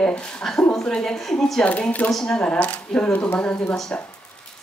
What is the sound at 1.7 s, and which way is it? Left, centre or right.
Speech, left.